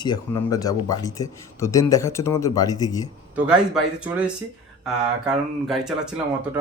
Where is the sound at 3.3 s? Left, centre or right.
Centre.